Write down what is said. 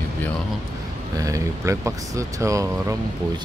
이고요. 네, 이 블랙박스처럼 보이지.